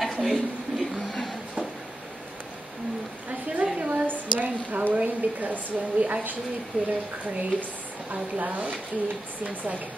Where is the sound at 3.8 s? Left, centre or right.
Right.